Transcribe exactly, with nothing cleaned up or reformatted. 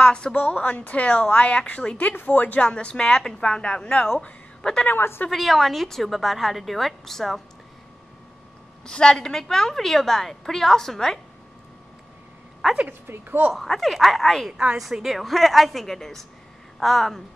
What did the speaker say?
Possible until I actually did forge on this map and found out no. But then I watched the video on YouTube about how to do it, so decided to make my own video about it. Pretty awesome, right? I think it's pretty cool. I think I, I honestly do. I think it is. Um,